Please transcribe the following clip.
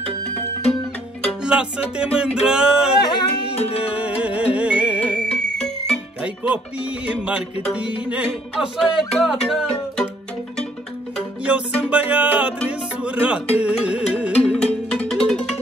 Lasă-te mândră de mine, că ai copii mari cât tine. Așa e, tată! Eu sunt băiat însurat.